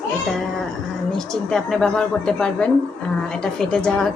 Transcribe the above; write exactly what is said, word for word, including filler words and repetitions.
এটা নিশ্চিন্তে আপনি ব্যবহার করতে পারবেন। এটা ফেটে যাওয়া।